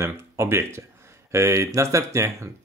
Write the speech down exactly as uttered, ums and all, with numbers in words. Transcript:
Obiekcie. Następnie.